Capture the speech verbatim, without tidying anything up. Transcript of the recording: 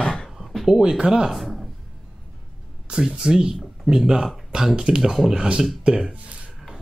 多いから、ついついみんな短期的な方に走って。